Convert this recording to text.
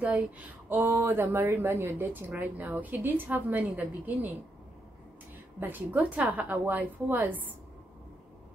Guy or the married man you're dating right now, he didn't have money in the beginning, but he got a wife who was